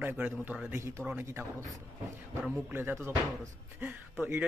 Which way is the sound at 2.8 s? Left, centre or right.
Right.